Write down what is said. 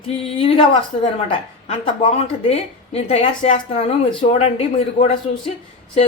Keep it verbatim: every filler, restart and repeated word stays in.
తీరుగా వస్తుంది అనమాట. అంత బాగుంటుంది. నేను తయారు చేస్తున్నాను, మీరు చూడండి, మీరు కూడా చూసి.